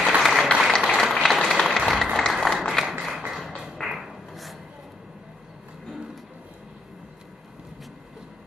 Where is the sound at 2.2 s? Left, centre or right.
Centre.